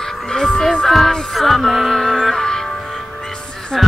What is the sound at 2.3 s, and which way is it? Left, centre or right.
Music, centre.